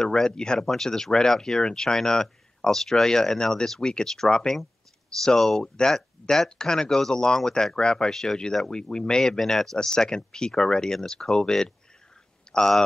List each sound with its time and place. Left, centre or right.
0.0 s speech: centre
9.8 s speech: centre